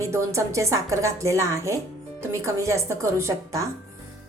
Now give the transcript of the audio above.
मी 2 चमचे साखर घातलेला आहे, तुम्ही कमी जास्त करू शकता.